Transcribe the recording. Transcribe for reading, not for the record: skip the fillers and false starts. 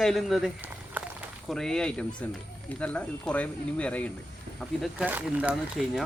കയ്യിൽ നിന്നത് കുറേ ഐറ്റംസ് ഉണ്ട്. ഇതല്ല, ഇത് കുറേ ഇനിയും വേറെ ഉണ്ട്. അപ്പോൾ ഇതൊക്കെ എന്താണെന്ന് വെച്ച് കഴിഞ്ഞാൽ.